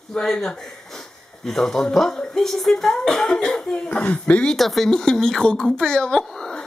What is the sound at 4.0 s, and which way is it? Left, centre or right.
Speech, left.